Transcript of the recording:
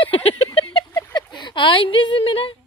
Ay, dice, mira.